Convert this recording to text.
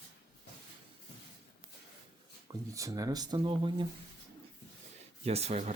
Кондиціонери встановлені. Є своя.